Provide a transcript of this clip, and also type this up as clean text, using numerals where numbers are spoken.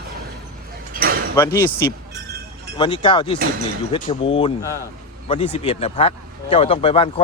วันที่ 10วันที่9ที่10นี่อยู่เพชรบูรณ์ วันที่11น่ะพัก เจ้าต้องไปบ้านค่อย